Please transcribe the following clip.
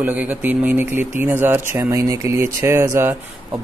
लगेगा 3 महीने के लिए 3000, 6 महीने के लिए 6000 और।